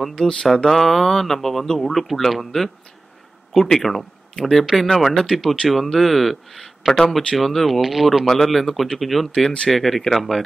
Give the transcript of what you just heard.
வந்து சதா நம்ம வந்து உள்ளுக்குள்ள வந்து கூட்டிக்கணும். அது எப்படின்னா, வண்ணத்தி பூச்சி வந்து பட்டாம்பூச்சி வந்து ஒவ்வொரு மலர்லேருந்து கொஞ்சம் கொஞ்சம் தேன் சேகரிக்கிற மாதிரி.